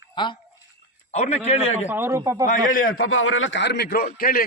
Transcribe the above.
ಅವ್ರನ್ನೇ ಕೇಳಿ ಹಾಗೆ. ಅವರು ಪಾಪ. ಹೇಳಿ, ಪಾಪ ಅವರೆಲ್ಲ ಕಾರ್ಮಿಕರು, ಕೇಳಿ.